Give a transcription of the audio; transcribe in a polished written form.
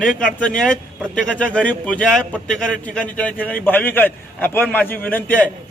अनेक अडचणी आहेत, प्रत्येकाच्या घरी पूजा आहे, प्रत्येकाच्या ठिकाणी त्या ठिकाणी भाविक आहेत. आपण माझी विनंती आहे.